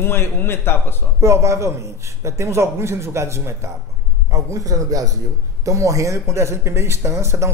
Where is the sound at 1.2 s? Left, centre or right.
Right.